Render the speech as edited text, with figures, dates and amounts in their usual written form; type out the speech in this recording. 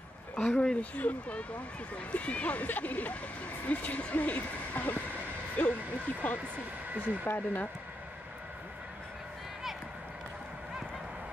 I really She hasn't got her glasses on. She can't see. We've just made a film and she can't see. This is bad, isn't it?